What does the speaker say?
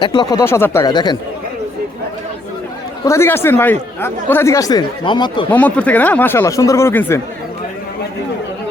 1,10,000 টাকা। দেখেন, কোথা থেকে আসছেন ভাই? কোথা থেকে আসছেন? মোহাম্মদপুর। মোহাম্মদপুর থেকে না? মাশাআল্লাহ, সুন্দর গরু কিনছেন।